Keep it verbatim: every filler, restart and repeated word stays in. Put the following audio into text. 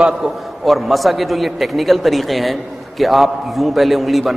बात को। और मसा के जो ये टेक्निकल तरीके हैं कि आप यूं पहले उंगली बना।